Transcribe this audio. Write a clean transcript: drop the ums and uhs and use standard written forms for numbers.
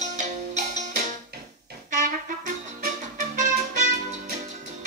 (no speech)